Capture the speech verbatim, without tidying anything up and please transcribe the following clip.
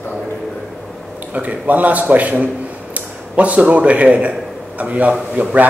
Targeted there. Okay, one last question. What's the road ahead? I mean, your, your brand.